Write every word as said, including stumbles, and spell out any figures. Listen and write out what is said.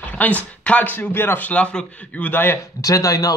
A więc tak się ubiera w szlafrok i udaje Jedi na.